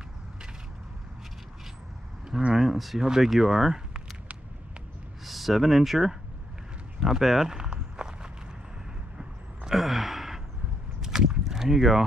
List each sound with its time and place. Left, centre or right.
2.5 s speech: centre
5.2 s speech: centre
7.7 s walk: centre
9.7 s gasp: centre
11.0 s a sound: centre